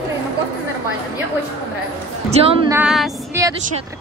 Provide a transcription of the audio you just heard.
Но кофта нормально, мне очень понравилось. Идем на следующий.